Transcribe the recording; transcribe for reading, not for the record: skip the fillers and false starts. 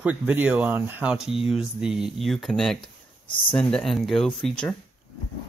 Quick video on how to use the Uconnect Send and Go feature.